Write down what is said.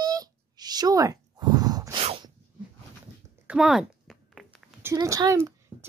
Sure. Come on. To the time.